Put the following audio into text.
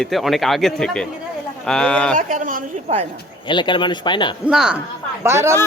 অনেক আগে থেকে। এলাকার মানুষই পায় না। এলাকার মানুষ পায় না? না, বাইরের।